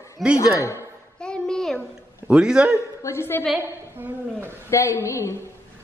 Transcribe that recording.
DJ. Damien. What do you say? What'd you say, babe? Damien. Damien.